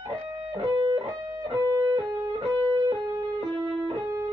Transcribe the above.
(no speech)